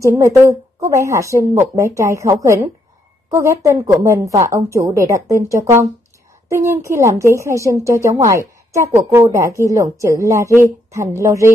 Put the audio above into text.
94, cô bé hạ sinh một bé trai kháu khỉnh. Cô ghép tên của mình và ông chủ để đặt tên cho con. Tuy nhiên khi làm giấy khai sinh cho cháu ngoại, cha của cô đã ghi lộn chữ Larry thành Lori.